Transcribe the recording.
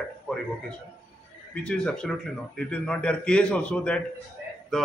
For revocation, which is absolutely not. It is not their case also that the.